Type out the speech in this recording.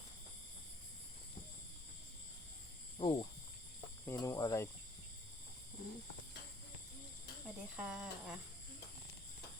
โอ้ เมนูอะไร สวัสดีค่ะ